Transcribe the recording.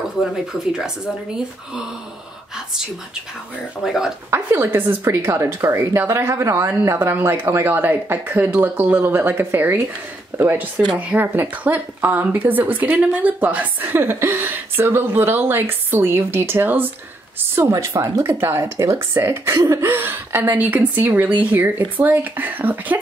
With one of my poofy dresses underneath. Oh, that's too much power. Oh my god. I feel like this is pretty cottagecore. Now that I have it on, now that I'm like, oh my god, I could look a little bit like a fairy. By the way, I just threw my hair up in a clip because it was getting in my lip gloss. So the little like sleeve details, so much fun. Look at that. It looks sick. And then you can see really here, it's like, I can't